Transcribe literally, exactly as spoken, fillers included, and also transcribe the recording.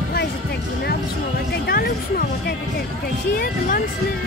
Prijzen doen, hè, op de smalle. Kijk, daar loopt smalle. Kijk, kijk, kijk, kijk. Zie je? De langste.